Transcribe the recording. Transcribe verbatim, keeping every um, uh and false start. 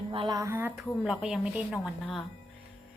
เวลาห้าทุ่มเราก็ยังไม่ได้นอนนะคะ